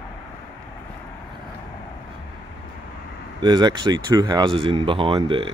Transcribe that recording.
There's actually two houses in behind there.